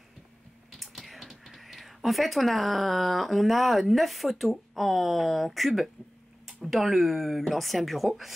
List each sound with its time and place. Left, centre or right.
0.7 s speech: centre